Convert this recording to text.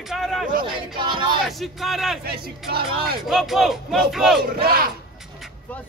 Caralho, Feche caralho, Feche caralho, Flow, flow, flow, rá.